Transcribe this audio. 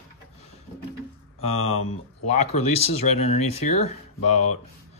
Lock releases right underneath here, about